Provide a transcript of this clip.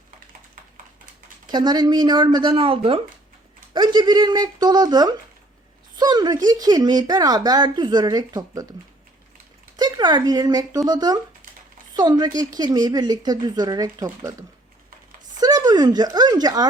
Kenar ilmeğini örmeden aldım. Önce bir ilmek doladım. Sonraki iki ilmeği beraber düz örerek topladım. Tekrar bir ilmek doladım. Sonraki iki ilmeği birlikte düz örerek topladım. Sıra boyunca önce